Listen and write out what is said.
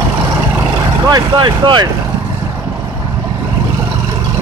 Стой, стой, стой!